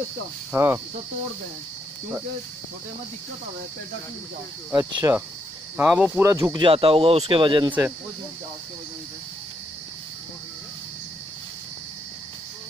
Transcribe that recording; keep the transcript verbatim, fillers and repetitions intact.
इसका हाँ। इसे तोड़ दें क्योंकि छोटे में दिक्कत आवे, पेड़ा टूट जा। अच्छा हाँ, वो पूरा झुक जाता होगा उसके वजन से। वो झुक जा उसके वजन से।